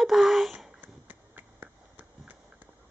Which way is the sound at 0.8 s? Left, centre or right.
Right.